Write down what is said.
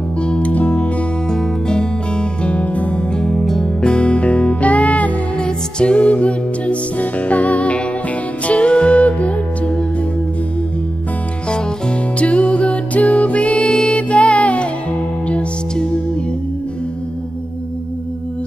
And it's too good to slip by, too good to lose, too good to be there just to use.